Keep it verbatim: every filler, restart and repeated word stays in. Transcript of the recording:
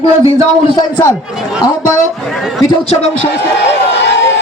Inzamamul Hussain sir, আহ্বায়ক, পিঠা উৎসব এবং সংস্কৃতি।